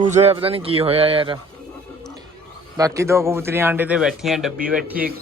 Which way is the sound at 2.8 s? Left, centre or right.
Centre.